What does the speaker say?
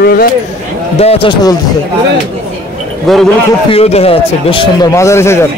দেওয়ার চেষ্টা চলতেছে। গরুগুলো খুব প্রিয় দেখা যাচ্ছে, বেশ সুন্দর মাঝারি সাইজের।